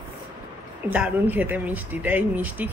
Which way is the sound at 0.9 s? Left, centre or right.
Centre.